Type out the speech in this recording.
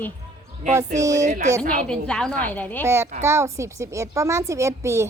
ป.4 7 มันใหญ่เป็นสาวหน่อยได้เด้ 8 9 10 11 ประมาณ 11 ปี